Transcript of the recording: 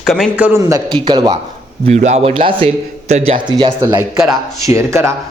Comment करून नक्की कळवा. व्हिडिओ आवडला असेल तर जास्तीत जास्त लाईक करा, शेअर करा.